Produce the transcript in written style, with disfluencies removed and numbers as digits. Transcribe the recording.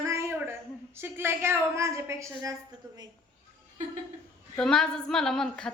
नाही एवढं शिकलाय की अहो माझ्यापेक्षा जास्त तुम्ही. तर माझंच मला मन खात.